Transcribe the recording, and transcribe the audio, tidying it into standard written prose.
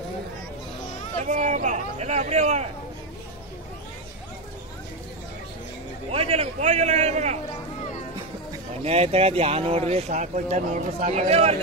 ಮನೆ ಆಯ್ತಾಗ ಅದು ಯಾ ನೋಡ್ರಿ ಸಾಕು, ನೋಡ್ರಿ ಸಾಕು.